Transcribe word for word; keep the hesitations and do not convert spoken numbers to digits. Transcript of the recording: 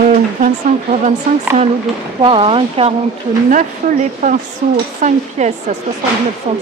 vingt-cinq fois vingt-cinq, c'est un lot de trois à un quarante-neuf. Les pinceaux, cinq pièces à soixante-neuf centimes.